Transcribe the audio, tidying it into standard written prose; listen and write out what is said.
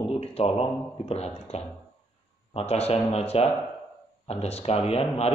Untuk ditolong, diperhatikan. Maka saya mengajak Anda sekalian, mari.